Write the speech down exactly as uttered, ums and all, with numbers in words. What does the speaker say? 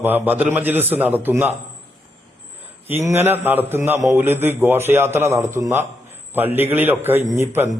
ബദർ മജ്ലിസ് നടത്തുന്ന, ഇങ്ങനെ നടത്തുന്ന മൗലിദ് ഘോഷയാത്ര നടത്തുന്ന പള്ളികളിലൊക്കെ ഇനിയിപ്പോൾ.